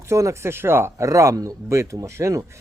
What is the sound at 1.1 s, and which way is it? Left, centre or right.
Speech, right.